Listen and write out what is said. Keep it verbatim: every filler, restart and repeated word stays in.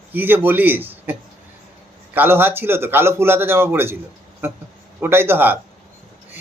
কি যে বলিস, কালো হাত ছিল তো, কালো ফুল হাতা জামা পরেছিল, ওটাই তো হাত।